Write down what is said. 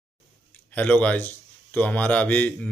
Hello guys, तो हमारा अभी।